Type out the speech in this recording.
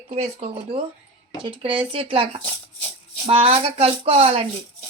ఎక్కువ వేసుకోకూడదు. చిటికెడు వేసి ఇట్లాగా బాగా కలుపుకోవాలండి.